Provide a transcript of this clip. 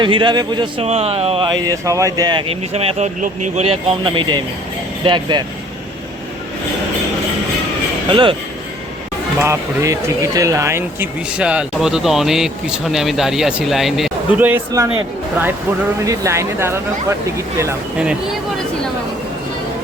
ভিড়াবে পুজোর সময়। এই যে সবাই দেখ, এমনি সময় এত লোক নিউ গড়িয়া কম না এই টাইমে। দেখ দেখ, হ্যালো, বাপরে, টিকিটের লাইন কি বিশাল। আপাতত অনেক পিছনে আমি দাঁড়িয়ে আছি লাইনে। দুটো এসপ্ল্যানেড, প্রায় 15 মিনিট লাইনে দাঁড়ানোর পর টিকিট পেলাম। এনে। নিয়ে করেছিলাম আমি।